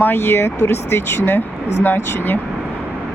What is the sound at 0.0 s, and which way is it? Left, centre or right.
Speech, left.